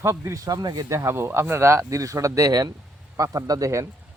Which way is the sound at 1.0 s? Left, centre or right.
Right.